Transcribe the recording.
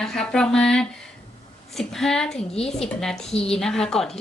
นะคะ ประมาณ 15-20 นาทีนะคะ ก่อนที่